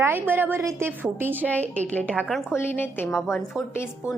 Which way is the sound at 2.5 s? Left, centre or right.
Left.